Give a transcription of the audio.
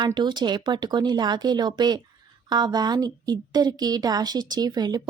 అంటూ చేపట్టుకొని లాగేలోపే ఆ వ్యాన్ ఇద్దరికి డాష్ ఇచ్చి వెళ్ళిపో.